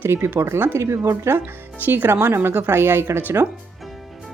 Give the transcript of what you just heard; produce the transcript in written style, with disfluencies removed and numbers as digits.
திருப்பி போட்டுடலாம். திருப்பி போட்டுட்டா சீக்கிரமாக நம்மளுக்கு ஃப்ரை ஆகி கிடச்சிடும்.